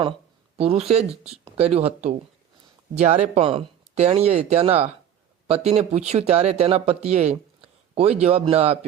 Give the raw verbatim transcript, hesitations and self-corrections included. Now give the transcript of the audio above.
પુરુષે જ કર્યું હતું. જ્યારે પણ તેણીએ તેના પતિને પૂછ્યું ત્યારે તેના પતિએ કોઈ જવાબ ન આપ્યો.